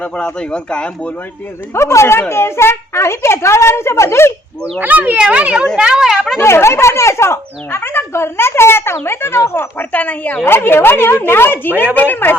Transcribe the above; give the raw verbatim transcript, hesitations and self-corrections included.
પણ આ તો ઈવન કાયમ બોલવાની ટેવ છે. હું બોલવાની ટેવ છે? આવી પેધવાળવાનું છે બધુંય. બોલવાની અલા, વ્યવહાર એવું ના હોય. આપણે તો વેવાઈ બને છો. આપણે તો ઘરના થયા, તમે તો તો હોફળતા નહીં આવો. અરે વેવાણ એવું ના હોય, જીને તેની.